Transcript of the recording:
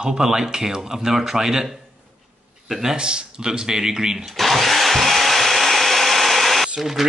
I hope I like kale. I've never tried it, but this looks very green. So green.